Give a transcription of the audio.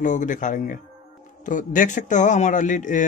लोगों को दिखाएंगे। तो देख सकते हो हमारा लीड।